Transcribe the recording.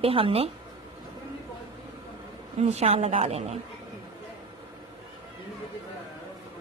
पे हमने निशान लगा लेने।